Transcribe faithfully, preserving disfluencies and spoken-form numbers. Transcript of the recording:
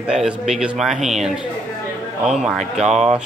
That is big as my hand. Oh my gosh.